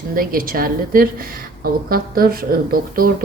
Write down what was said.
De geçerlidir. Avukattır, doktordur.